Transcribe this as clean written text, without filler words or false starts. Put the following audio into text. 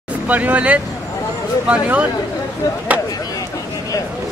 Español. Español.